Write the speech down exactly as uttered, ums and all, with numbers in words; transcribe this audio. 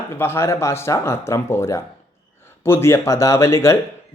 വ്യവഹാര ഭാഷ മാത്രം പോരാ. പുതിയ പദാവലികൾ.